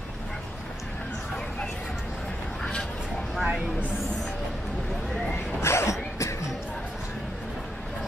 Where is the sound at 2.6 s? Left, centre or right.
Centre.